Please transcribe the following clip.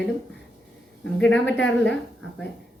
നമുക്കിടാൻ പറ്റാറില്ല. അപ്പം.